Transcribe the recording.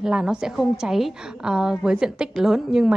Là nó sẽ không cháy với diện tích lớn, nhưng mà.